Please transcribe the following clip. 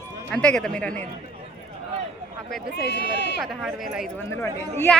అంతే కదా మీరు అనేది? ఆ పెద్ద సైజుల వరకు 16,500 పడ్డాయండి. ఈ.